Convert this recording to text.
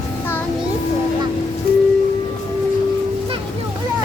ตอนนี้เสือหลับ ไม่รู้เลย